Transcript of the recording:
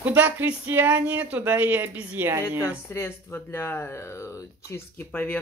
Куда крестьяне, туда и обезьяне. Это средство для чистки поверхности.